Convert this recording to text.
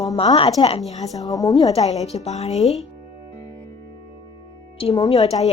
ပေါ်မှာအထပ်အများဆုံးမိုးမျှော်တိုက်လည်းဖြစ်ပါတယ်။ဒီမိုးမျှော်တိုက်ရဲ့